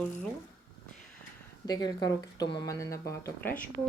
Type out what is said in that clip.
Лозу. Декілька років тому у мене набагато краще було.